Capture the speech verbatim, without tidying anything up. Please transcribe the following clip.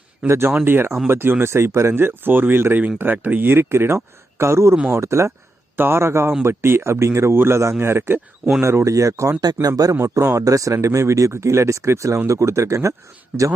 இந்த ஜாண்டியர் ஐம்பத்தி ஒன்று சைப்பரஞ்சு four wheel driving tractor இருக்கிற இடம் கரூர் மாவட்டத்தில் தாரகாம்பட்டி அப்படிங்கிற ஊரில் தாங்க இருக்குது. ஓனருடைய கான்டாக்ட் நம்பர் மற்றும் அட்ரஸ் ரெண்டுமே வீடியோக்கு கீழே டிஸ்கிரிப்ஷனில் வந்து கொடுத்துருக்கேங்க. ஜான்.